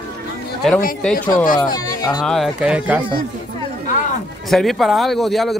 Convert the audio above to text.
Era un techo, ajá, acá de casa. ¿Serví para algo, diálogo?